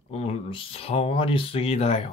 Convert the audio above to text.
うん、触りすぎだよ。